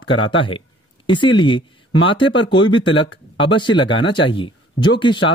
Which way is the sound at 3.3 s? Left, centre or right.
Centre.